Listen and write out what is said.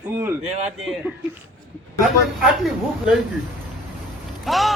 ફૂલ. રેવા દે. આટલી ભૂખ લઈ ગઈ.